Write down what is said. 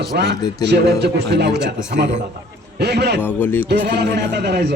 स्पर्धेतील शेवटची कुस्ती लावू द्या. फायनलची कुस्ती आहे. थांबा थोडा आता. एक मिनिट. वाघोली कुस्ती दोघांना दोन्ही हातात धरायचं.